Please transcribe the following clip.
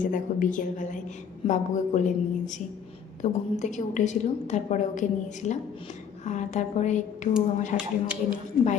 দেখো বিকেলবেলায় বাবুকে কোলে নিয়েছি, তো ঘুম থেকে উঠেছিল, তারপরে ওকে নিয়েছিলাম। আর তারপরে একটু আমার শাশুড়ি মাকে নিয়ে।